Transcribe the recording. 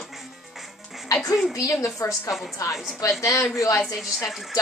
I couldn't beat him the first couple times, but then I realized I just have to